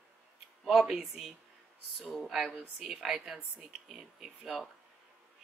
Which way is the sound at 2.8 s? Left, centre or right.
Centre.